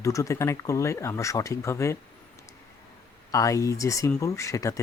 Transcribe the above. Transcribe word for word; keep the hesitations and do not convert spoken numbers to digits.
দুটোতে কানেক্ট করলে আমরা সঠিকভাবে আই যে সিম্বল সেটাতে।